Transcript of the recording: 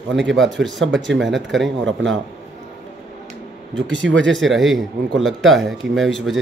होने के बाद फिर सब बच्चे मेहनत करें और अपना जो किसी वजह से रहे हैं, उनको लगता है कि मैं इस वजह।